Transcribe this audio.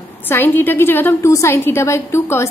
Sine theta की जगह तो हम 2 sine theta by 2 cos।